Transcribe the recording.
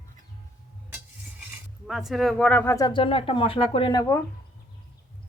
মাছের বড়া ভাজার জন্য একটা মশলা করে নেব।